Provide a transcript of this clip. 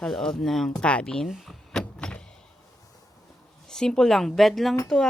Sa loob ng cabin. Simple lang. Bed lang to.